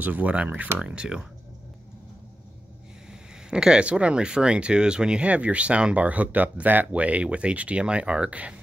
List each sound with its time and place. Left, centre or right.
0.0 s speech: right
0.7 s speech: centre
3.1 s speech: centre